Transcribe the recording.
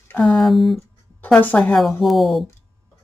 Plus I have a whole